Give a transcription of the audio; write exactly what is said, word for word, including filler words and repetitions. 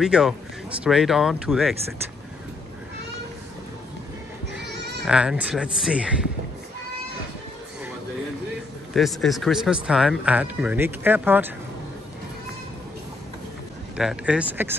We go straight on to the exit. And let's see. This is Christmas time at Munich Airport. That is exit.